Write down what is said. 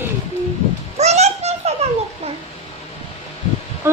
Punas mo sa damit mo.